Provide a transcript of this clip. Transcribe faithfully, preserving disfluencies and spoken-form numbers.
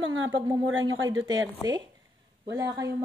Mga pagmumura nyo kay Duterte. Wala kayong